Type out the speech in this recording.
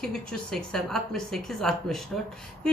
380 68 64.